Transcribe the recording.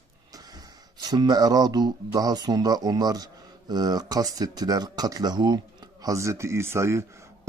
Sümme eradu, daha sonra onlar kastettiler katlehu, Hazreti İsa'yı.